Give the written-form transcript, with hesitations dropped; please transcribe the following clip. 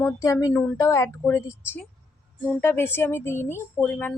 মধ্যে আমি নুনটাও অ্যাড করে দিচ্ছি। নুনটা বেশি আমি দিইনি, পরিমাণ।